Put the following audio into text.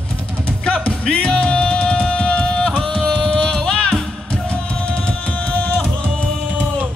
ครับโย ว่า